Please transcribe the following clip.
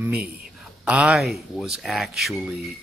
Me. I was actually